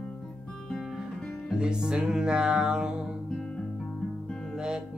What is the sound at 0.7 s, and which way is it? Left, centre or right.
Music, centre.